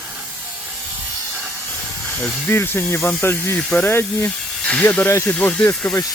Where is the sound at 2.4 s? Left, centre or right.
Left.